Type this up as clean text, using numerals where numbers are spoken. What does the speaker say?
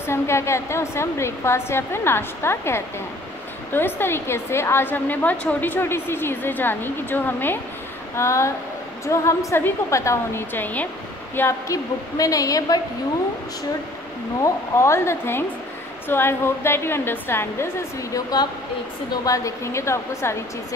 उसे हम क्या कहते हैं? उसे हम ब्रेकफास्ट या फिर नाश्ता कहते हैं। तो इस तरीके से आज हमने बहुत छोटी छोटी सी चीज़ें जानी कि जो हम सभी को पता होनी चाहिए। ये आपकी बुक में नहीं है, but you should know all the things. So I hope that you understand this. इस वीडियो को आप एक से दो बार देखेंगे तो आपको सारी चीज़ें।